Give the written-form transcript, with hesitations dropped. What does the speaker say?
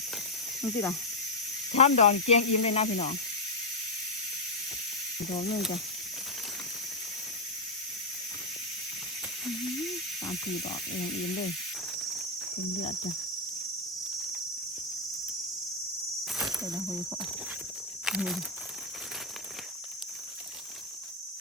นี่ติล่ะ สามดอกนี่แกงอิ่มเลยนะพี่น้อง ดอกหนึ่งจ้ะ สามสี่ดอกเองอิ่มเลย เป็นเลือดจ้ะ เดี๋ยวเราไปขอ นี่